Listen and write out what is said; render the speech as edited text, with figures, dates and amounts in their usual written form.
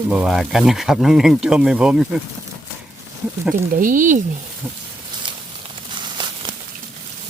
บ่ว่ากันนะครับ น้องหนึ่งจมให้ผม จังได๋นี่